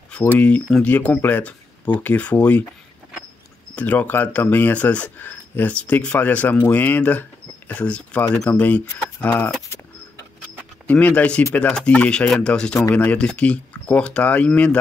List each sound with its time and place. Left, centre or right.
0.3 s speech: centre
3.7 s speech: centre
10.9 s speech: centre